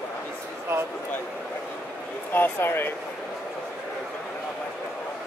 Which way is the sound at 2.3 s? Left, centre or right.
Left.